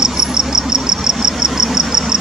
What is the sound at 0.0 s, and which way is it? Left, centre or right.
Insect, centre.